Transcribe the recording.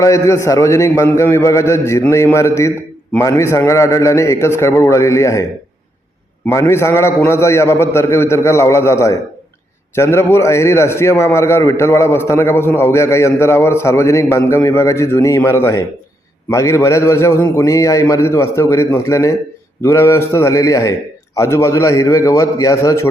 येथील सार्वजनिक बांधकाम विभागाच्या जीर्ण इमारतीत मानवी सांगाडा आढळल्याने एकच खळबळ उडालेली आहे. मानवी सांगाडा कोणाचा याबाबत तर्कवितर्क लावला जात आहे. चंद्रपूर अहेरी राष्ट्रीय महामार्गावर विठ्ठलवाडा बसस्थानकापासून अवघ्या काही अंतरावर सार्वजनिक बांधकाम विभागाची जुनी इमारत आहे. मागील बऱ्याच वर्षापासून कुणीही या इमारतीत वास्तव्य करीत नसल्याने दुरावस्था झालेली आहे. आजूबाजूला हिरवे गवत यासह.